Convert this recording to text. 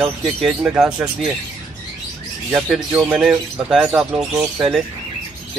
उसके केज में घास रख दिए, या फिर जो मैंने बताया था आप लोगों को पहले।